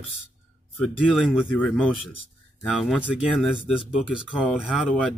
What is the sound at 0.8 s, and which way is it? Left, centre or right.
Speech, centre.